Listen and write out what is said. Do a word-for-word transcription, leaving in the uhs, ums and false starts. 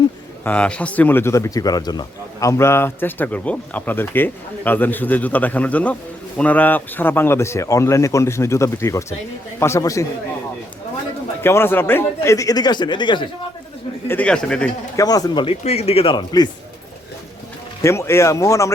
আহ, সাশ্রয়ী মূল্যে জুতা বিক্রি করার জন্য। আমরা চেষ্টা করব আপনাদেরকে রাজধানী সুজের জুতা দেখানোর জন্য। ওনারা সারা বাংলাদেশে অনলাইনে কন্ডিশনে জুতা বিক্রি করছেন। পাশাপাশি কেমন আছেন আপনি? এদি- এদিকে আসেন, এদিকে আসেন, এদিকে আসেন, এদিকে। কেমন আছেন বল? একটু এদিকে দাঁড়ান প্লিজ। হেম এ, মোহন, আমরা।